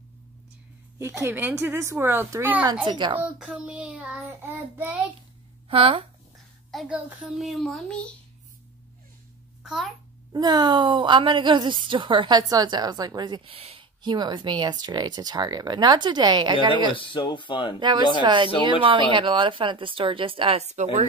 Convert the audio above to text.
He came into this world 3 months ago. I go come in a bed. Huh? I go come in, mommy. Car? No, I'm going to go to the store. I saw it. I was like, what is he? He went with me yesterday to Target, but not today. I gotta go. That was so fun. That was fun. You and Mommy had a lot of fun at the store, just us. But we're